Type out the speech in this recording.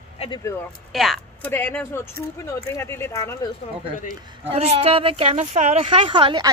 Er det bedre. Ja. For det andet er sådan noget tube noget. Det her, det er lidt anderledes, når man putter det i. Vil du stadigvæk gerne farve det? Hej Holly. Ej.